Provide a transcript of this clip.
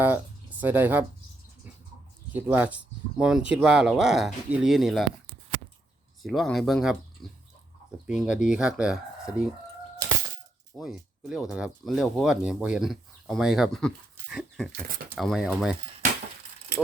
ใส่ได้ครับ คิดว่ามันคิดว่าหรอว่าอีหลีนี่แหละ สิลองให้เบิ่งครับ สปริงก็ดีคักเลยสลิง โอ้ยก็เร็วเถอะครับ มันเร็วโพดนี่บ่เห็นเอาไหมครับ เอาไหมเอาไหม